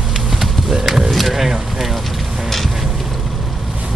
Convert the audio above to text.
There. Here, hang on, hang on, hang on, hang on.